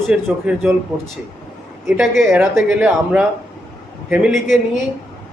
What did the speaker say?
চোখের জল পড়ছে। এটাকে এড়াতে গেলে আমরা ফ্যামিলিকে নিয়ে।